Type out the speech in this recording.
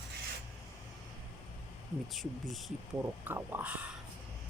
Mitsubishi Furukawa.